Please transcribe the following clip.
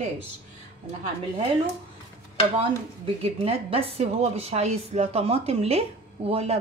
أنا هعملها له طبعا بجبنات بس، هو مش عايز لا طماطم ليه ولا.